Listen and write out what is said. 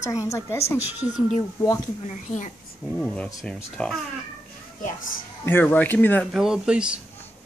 Her hands like this, and she can do walking on her hands. Ooh, that seems tough. Yes. Here, right, give me that pillow, please.